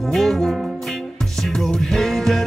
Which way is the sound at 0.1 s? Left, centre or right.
Centre.